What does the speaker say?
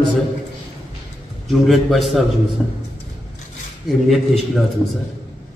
Cumhuriyet Başsavcımıza, Emniyet Teşkilatımıza.